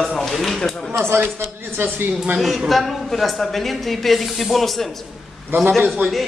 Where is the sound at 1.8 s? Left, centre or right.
Right.